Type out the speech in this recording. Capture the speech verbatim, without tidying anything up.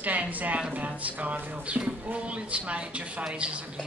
Stands out about Scheyville through all its major phases of